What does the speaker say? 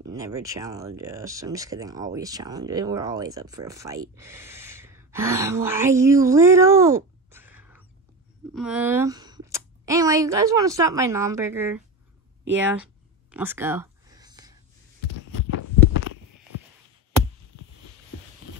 Never challenge us. I'm just kidding. Always challenge us. We're always up for a fight. Why are you little? Anyway, you guys want to stop by Nonburger? Yeah, let's go.